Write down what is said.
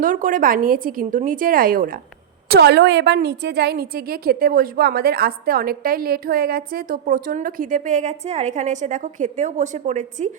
সুন্দর করে বানিয়েছে কিন্তু নিজেরাই ওরা। চলো এবার নিচে যাই, নিচে গিয়ে খেতে বসবো। আমাদের আসতে অনেকটাই লেট হয়ে গেছে, তো প্রচণ্ড খিদে পেয়ে গেছে। আর এখানে এসে দেখো খেতেও বসে পড়েছি।